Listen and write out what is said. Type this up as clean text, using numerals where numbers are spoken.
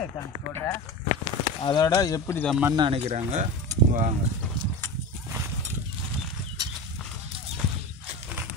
அதோட எப்படி இதை மண் அணைக்கிறாங்க வாங்க.